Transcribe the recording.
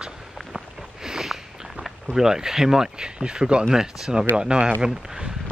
He'll be like, hey Mike, you've forgotten this. And I'll be like, no I haven't.